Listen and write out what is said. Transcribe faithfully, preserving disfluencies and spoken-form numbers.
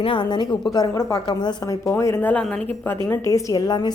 ஏன்னா அந்த அன்றைக்கி உப்பு காரம் கூட பார்க்காம தான் சமைப்போம். இருந்தாலும் அந்த அன்றைக்கி பார்த்திங்கன்னா டேஸ்ட் எல்லாமே.